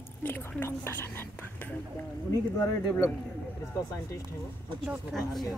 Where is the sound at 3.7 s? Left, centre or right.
Left.